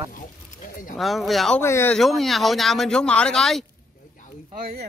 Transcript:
Bây giờ út cái xuống nhà, hồ nhà mình xuống mò đi coi.